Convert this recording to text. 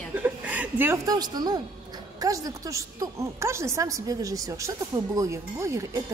Дело в том, что, ну, каждый сам себе режиссер. Что такое блогер? Блогер – это